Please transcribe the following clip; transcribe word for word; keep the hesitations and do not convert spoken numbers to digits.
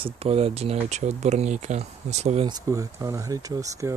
Povedať, že najväčšieho odborníka na Slovensku, pána Hričovského.